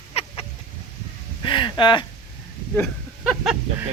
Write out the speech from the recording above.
อ่ะ จบแค่